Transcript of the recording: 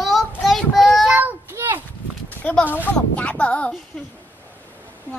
Cây bơ kia. Cây bơ không có một trái bơ.